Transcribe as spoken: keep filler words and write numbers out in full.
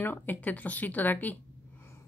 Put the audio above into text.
Este trocito de aquí.